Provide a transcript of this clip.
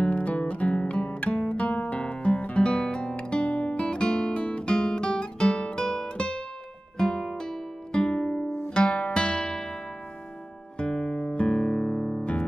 (no speech)